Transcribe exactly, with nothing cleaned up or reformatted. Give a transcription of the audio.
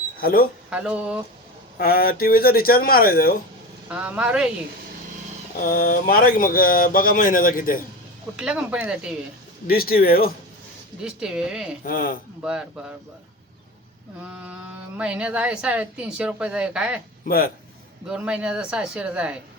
Hello. Hello. T व्हीचा recharge मारायचा आहे हो. हां, मारूया की. अं, मारा की मग. अं, बघा महिन्याचा किती आहे. कुठल्या कंपनीचा T V? Dish T V आहे हो. Dish T V आहे? हां. बर बर बर अं, महिन्याचा आहे साडेतीनशे रुपयाचा आहे काय. बर. दोन महिन्याचा सहाशेचा आहे.